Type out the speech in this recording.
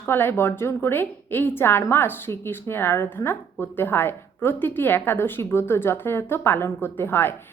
কলাই বর্জন করে এই 4 মাস শ্রীকৃষ্ণের আরাধনা করতে হয়। প্রতিটি একাদশী ব্রত যথাযথ পালন করতে হয়।